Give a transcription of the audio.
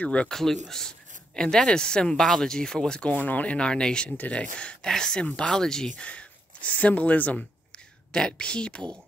Recluse. And that is symbology for what's going on in our nation today. That's symbology, symbolism that people